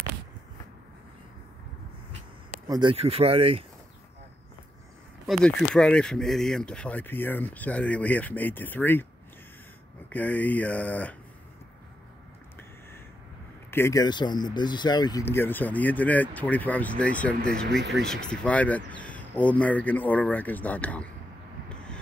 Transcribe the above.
Monday through Friday. Monday through Friday from 8 a.m. to 5 p.m. Saturday we're here from 8 to 3. Okay, can't get us on the business hours. You can get us on the internet 24 hours a day, 7 days a week, 365 at allamericanautowreckers.com.